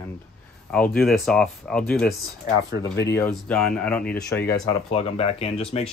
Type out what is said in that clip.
And I'll do this after the video's done. I don't need to show you guys how to plug them back in. Just make